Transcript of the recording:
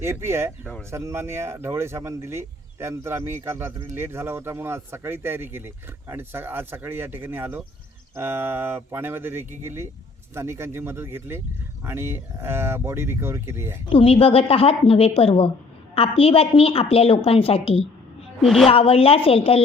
API सन्माननीय ढवळे साहेबांनी दिली. त्यानंतर आम्ही काल रात्री लेट झाला होता म्हणून आज सकाळी तयारी केली आणि आज सकाळी या ठिकाणी आलो. पाण्यामध्ये रेकी केली, स्थानिकांची मदत घेतली आणि बॉडी रिकवर केली आहे. तुम्ही बघत आहात नवे पर्व, आपली बातमी आपल्या लोकांसाठी. व्हिडिओ आवडला असेल तर.